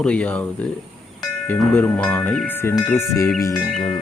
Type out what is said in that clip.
முறையாவது எம்பெருமானை சென்று சேவியுங்கள்.